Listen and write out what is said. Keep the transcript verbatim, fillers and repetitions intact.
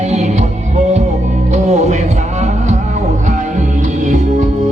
คนโก้โอ้แม่สาวไทย